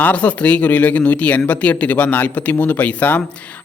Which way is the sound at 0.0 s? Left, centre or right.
Centre.